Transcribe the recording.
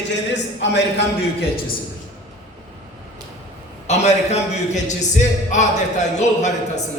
Amerikan Büyükelçisidir. Amerikan Büyükelçisi adeta yol haritasını